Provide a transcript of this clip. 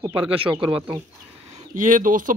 को पर का शौक करवाता हूँ। ये दोस्तों।